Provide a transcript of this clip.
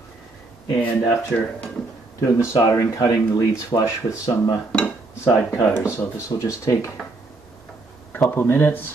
And after doing the soldering, cutting the leads flush with some side cutters. So this will just take a couple minutes.